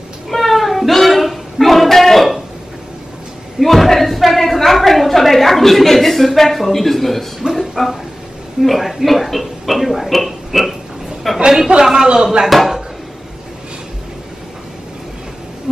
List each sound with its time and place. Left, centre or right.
0.3 s meow: centre
3.5 s a woman's voice: centre
7.5 s a sound: centre
8.6 s speech: centre
11.8 s a man's voice: centre
12.4 s speech: centre